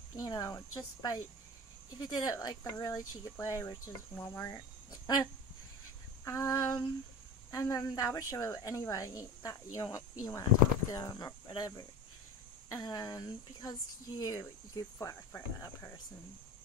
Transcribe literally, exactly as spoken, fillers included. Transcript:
You know, just by, if you did it like the really cheap way, which is Walmart. um, and then that would show anybody that you want, you want to talk to them or whatever. And because you, you fought for that person.